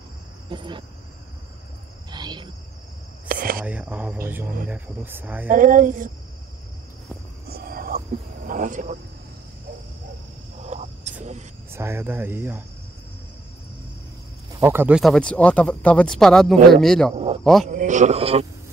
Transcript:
Saia, ó, a voz de uma mulher falou saia. Saia daí, ó. Ó, o K2 tava disparado no vermelho, ó. Ó.